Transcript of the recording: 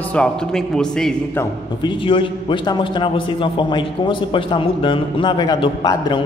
Pessoal, tudo bem com vocês? Então, no vídeo de hoje vou estar mostrando a vocês uma forma de como você pode estar mudando o navegador padrão.